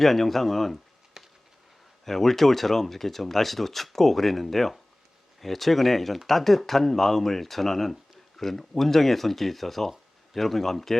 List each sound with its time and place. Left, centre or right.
0.0 s speech: centre
1.2 s a sound: centre
2.0 s speech: centre